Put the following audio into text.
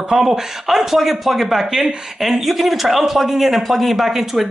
Combo. Unplug it, plug it back in, and you can even try unplugging it and plugging it back into a